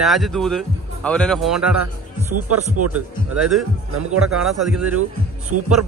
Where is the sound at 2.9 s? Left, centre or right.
Centre.